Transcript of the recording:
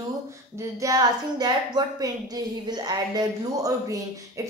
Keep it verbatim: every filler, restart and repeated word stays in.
They are asking that what paint he will add, blue or green. It's